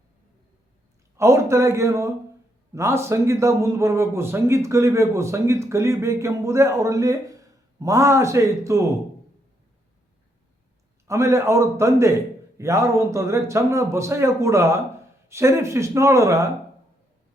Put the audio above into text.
ಅವ್ರ ತಲೆಗೇನು, ನಾ ಸಂಗೀತದಾಗ ಮುಂದೆ ಬರಬೇಕು, ಸಂಗೀತ ಕಲಿಬೇಕು, ಸಂಗೀತ ಕಲಿಬೇಕೆಂಬುದೇ ಅವರಲ್ಲಿ ಮಹಾ ಆಸೆ ಇತ್ತು. ಆಮೇಲೆ ಅವರ ತಂದೆ ಯಾರು ಅಂತಂದರೆ ಚನ್ನ ಬಸಯ್ಯ ಕೂಡ ಶರೀಫ್ ಶಿಶ್ನಾಳರ.